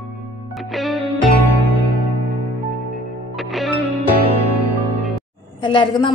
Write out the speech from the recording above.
എല്ലാവർക്കും.